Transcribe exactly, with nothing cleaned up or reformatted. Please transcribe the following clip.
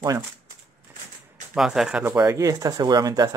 Bueno, vamos a dejarlo por aquí. Esta seguramente.